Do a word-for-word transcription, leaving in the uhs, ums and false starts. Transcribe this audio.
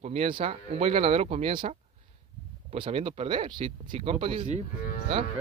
Comienza, un buen ganadero comienza, pues sabiendo perder. Si, si compas dices, No, pues sí, pues ¿ah?